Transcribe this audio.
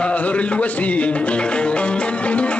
الوسيم.